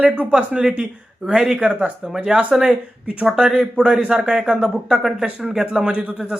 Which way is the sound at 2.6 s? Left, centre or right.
Right.